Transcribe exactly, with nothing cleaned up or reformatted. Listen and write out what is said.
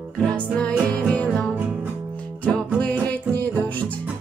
Красное вино, теплый летний дождь.